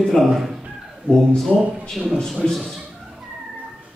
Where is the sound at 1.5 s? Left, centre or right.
Centre.